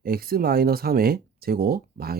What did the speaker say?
x-3의 제곱.